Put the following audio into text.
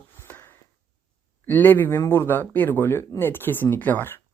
Lviv'in burada bir golü net kesinlikle var.